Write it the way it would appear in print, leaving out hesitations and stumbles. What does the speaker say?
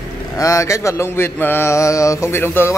Cách vặt lông vịt mà không bị lông tơ các bạn.